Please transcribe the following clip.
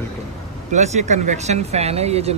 Plus ये convection fan है, ये जो।